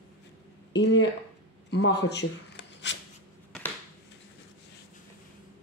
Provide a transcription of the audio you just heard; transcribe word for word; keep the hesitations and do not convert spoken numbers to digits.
Или Махачев.